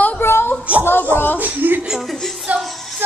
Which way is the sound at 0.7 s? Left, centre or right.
Right.